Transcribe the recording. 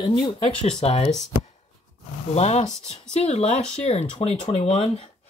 A new exercise. It's either last year in 2021.